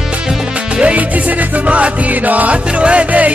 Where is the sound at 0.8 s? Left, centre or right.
Right.